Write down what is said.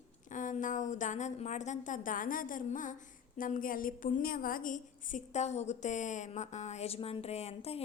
ನಾವು ದಾನ ಮಾಡಿದಂಥ ದಾನ ಧರ್ಮ ನಮಗೆ ಅಲ್ಲಿ ಪುಣ್ಯವಾಗಿ ಸಿಗ್ತಾ ಹೋಗುತ್ತೆ ಯಜಮಾನ್ರೇ ಅಂತ.